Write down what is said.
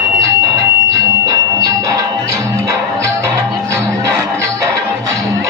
(no speech)